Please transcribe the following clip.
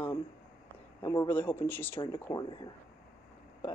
And we're really hoping she's turned a corner here. But